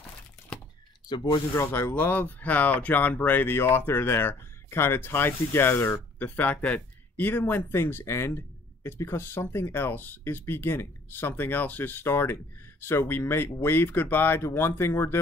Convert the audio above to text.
So boys and girls, I love how John Bray, the author there, kind of tied together the fact that even when things end, it's because something else is beginning, something else is starting. So we may wave goodbye to one thing we're doing.